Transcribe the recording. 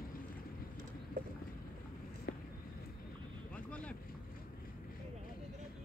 One ball left.